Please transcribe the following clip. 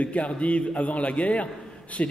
Cardiff avant la guerre, c'est